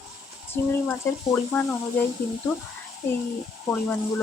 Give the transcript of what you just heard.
চিংড়ি মাছের পরিমাণ অনুযায়ী কিন্তু এই পরিমাণগুলো।